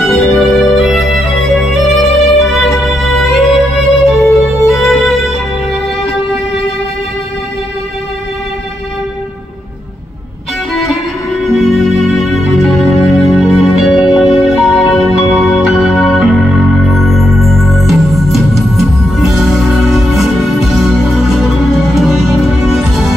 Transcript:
(no speech)